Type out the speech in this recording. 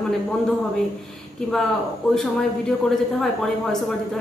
মানে বন্ধ হবে, কিংবা ওই সময় ভিডিও করে যেতে হয়, পরে ভয়েস ওভার দিতে হয়।